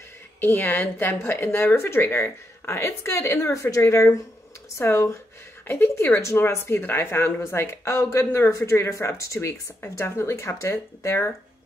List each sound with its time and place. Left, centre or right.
0.4 s speech: left